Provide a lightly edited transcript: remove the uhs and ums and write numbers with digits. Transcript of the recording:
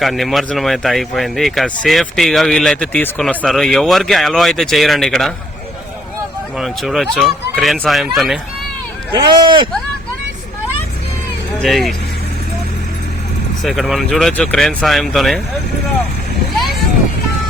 నిమజ్జనం అయితే అయిపోయింది. ఇక సేఫ్టీగా వీళ్ళైతే తీసుకొని వస్తారు. ఎవరికి అలో అయితే చేయరండి. ఇక్కడ మనం చూడొచ్చు క్రేన్ సాయంతోనే. జై. సో ఇక్కడ మనం చూడొచ్చు క్రేన్ సాయంతోనే.